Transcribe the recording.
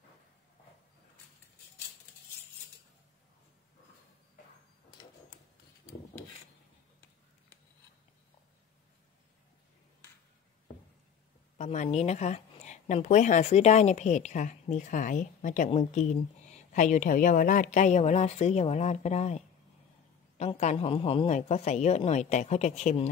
ประมาณนี้นะคะ น้ำพ้วยหาซื้อได้ในเพจค่ะมีขายมาจากเมืองจีนใครอยู่แถวเยาวราชใกล้เยาวราชซื้อเยาวราชก็ได้ ต้องการหอมๆหน่อยก็ใส่เยอะหน่อยแต่เขาจะเค็มนะ